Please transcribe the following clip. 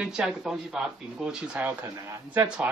先架一个东西把它顶过去才有可能啊！你在船。